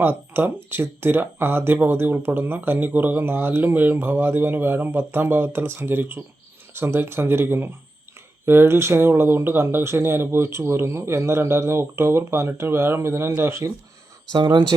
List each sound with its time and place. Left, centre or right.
0.0 s speech: right